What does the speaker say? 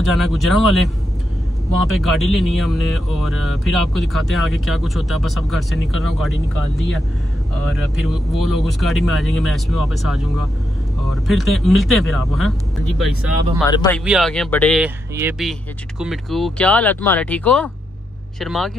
जाना गुजरांवाले, वहाँ पे गाड़ी लेनी है हमने और फिर आपको दिखाते हैं आगे क्या कुछ होता है। बस अब घर से निकल रहा हूँ, गाड़ी निकाल दी है और फिर वो लोग उस गाड़ी में आ जाएंगे, मैं इसमें वापस आ जाऊँगा और फिर मिलते हैं फिर आपको। हाँ जी भाई साहब, हमारे भाई भी आ गए हैं बड़े, ये भी, ये चिटकू मिटकू। क्या हाल है तुम्हारा, ठीक हो? शर्मा।